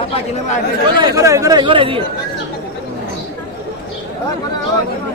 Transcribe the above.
করে।